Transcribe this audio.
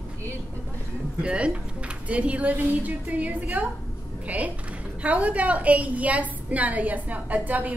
Did. Good. Did he live in Egypt 3 years ago? Okay. How about a yes, not a yes, no, a